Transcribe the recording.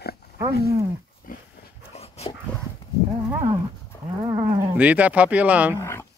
Leave that puppy alone.